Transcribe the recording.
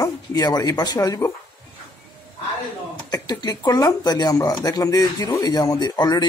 গিয়ে আবার এই পাশে আসবো, একটা ক্লিক করলাম, তাহলে আমরা দেখলাম যে 0, এই যে আমাদের অলরেডি।